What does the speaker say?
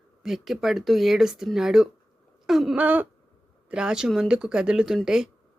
వెక్కిపడుతూ ఏడుస్తున్నాడు. అమ్మా! త్రాచు ముందుకు కదులుతుంటే.